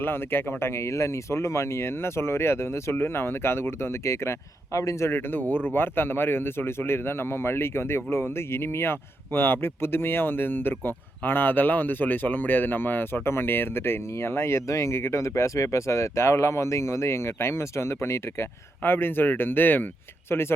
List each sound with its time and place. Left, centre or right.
0.0 s speech: left